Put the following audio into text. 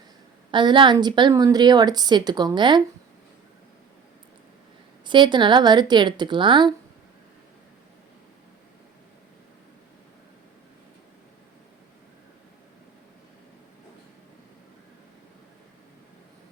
அதில் 5 பல் முந்திரியை உடச்சி சேர்த்துக்கோங்க. சேர்த்து நல்லா வறுத்து எடுத்துக்கலாம்.